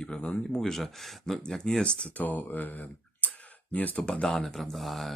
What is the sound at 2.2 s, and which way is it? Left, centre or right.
Speech, left.